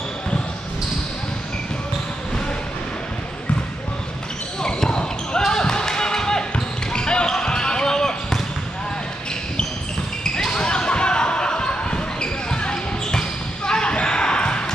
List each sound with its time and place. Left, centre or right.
4.6 s basketball bounce: centre
10.2 s basketball bounce: centre